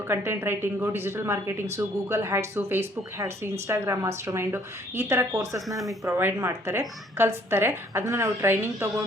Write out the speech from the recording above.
Content writing, digital marketings, Google ads, Facebook ads, Instagram master mind, ಈ ಥರ ಕೋರ್ಸಸ್ನ ನಮಗೆ provide ಮಾಡ್ತಾರೆ, ಕಲಿಸ್ತಾರೆ. ಅದನ್ನು ನಾವು ಟ್ರೈನಿಂಗ್ ತೊಗೊಂಡು.